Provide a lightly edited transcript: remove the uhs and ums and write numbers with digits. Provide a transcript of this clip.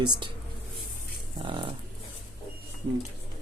List.